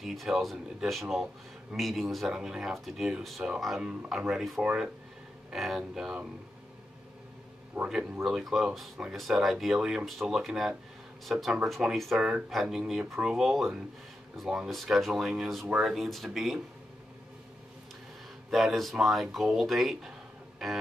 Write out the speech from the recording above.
Details and additional meetings that I'm going to have to do. So I'm ready for it, and we're getting really close. Like I said, ideally I'm still looking at September 23rd, pending the approval, and as long as scheduling is where it needs to be. That is my goal date.